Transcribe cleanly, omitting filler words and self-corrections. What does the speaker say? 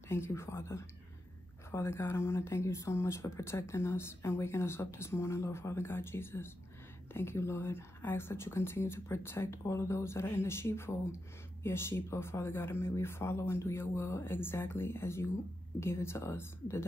Thank you, Father. Father God, I want to thank you so much for protecting us and waking us up this morning, Lord Father God Jesus. Thank you, Lord. I ask that you continue to protect all of those that are in the sheepfold, your sheep, Lord Father God, and may we follow and do your will exactly as you give it to us, the